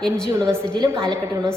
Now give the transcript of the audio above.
MG യൂണിവേഴ്സിറ്റിയിലും Calicut.